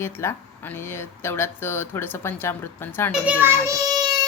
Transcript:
घेतला आणि तेवढ्याच थोडंसं पंचामृत पण सांडून गेलं माझ्या.